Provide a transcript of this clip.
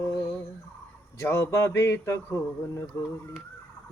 জবাবে তখন বলি।